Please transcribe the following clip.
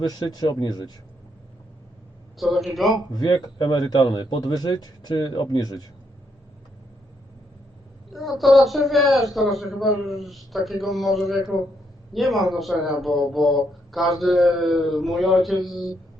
Podwyższyć czy obniżyć? Co takiego? Wiek emerytalny podwyższyć czy obniżyć? No to raczej wiesz, to raczej chyba już takiego może wieku nie ma znaczenia, bo każdy, mój ojciec.